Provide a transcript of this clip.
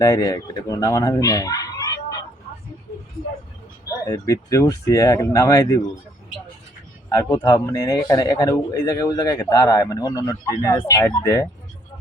Direct, এটা কোনো নামানামি নাই। ভিতরে উঠছি, এক নামাই দিব। আর কোথাও মানে এখানে এখানে এই জায়গায় ওই জায়গায় দাঁড়ায়, মানে অন্য অন্য ট্রেনের সাইড দেয়।